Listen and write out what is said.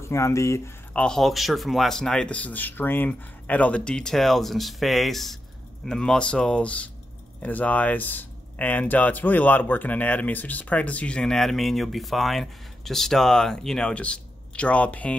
Working on the Hulk shirt from last night. This is the stream. Add all the details in his face and the muscles and his eyes. And it's really a lot of work in anatomy, so just practice using anatomy and you'll be fine. Just, you know, just draw, paint.